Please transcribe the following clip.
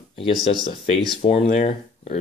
I guess that's the face form there.